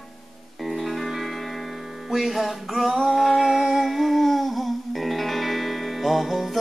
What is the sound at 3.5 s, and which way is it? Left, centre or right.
Music, centre.